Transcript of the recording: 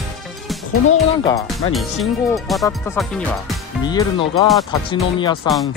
このなんか信号を渡った先には見えるのが立ち飲み屋さん。